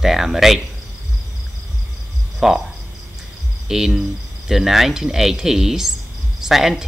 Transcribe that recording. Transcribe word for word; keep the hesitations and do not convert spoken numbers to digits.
ទេសអាមេរិក។ Four. In the nineteen eighties, scientists.